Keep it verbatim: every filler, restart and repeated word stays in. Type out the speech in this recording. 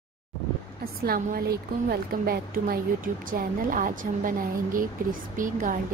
अस्सलामुअलैकुम, welcome back to my YouTube channel. आज हम बनाएंगे क्रिस्पी गार्लिक।